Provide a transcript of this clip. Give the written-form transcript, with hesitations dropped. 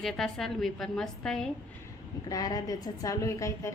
येत असाल, मी पण मस्त आहे. इकडे आराध्याचं चालू आहे काहीतरी.